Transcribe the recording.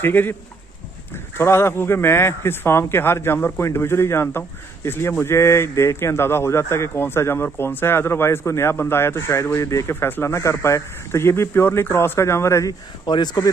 ठीक है जी। थोड़ा सा क्योंकि मैं इस फार्म के हर जानवर को इंडिविजुअली जानता हूँ, इसलिए मुझे देख के अंदाज़ा हो जाता है कि कौन सा जानवर कौन सा है। अदरवाइज कोई नया बंदा आया तो शायद वो ये देख के फैसला ना कर पाए। तो ये भी प्योरली क्रॉस का जानवर है जी, और इसको भी।